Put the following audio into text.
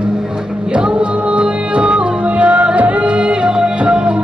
Yo, yo, ya, hey, yo, yo.